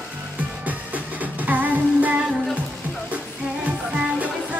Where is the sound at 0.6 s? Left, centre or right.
Right.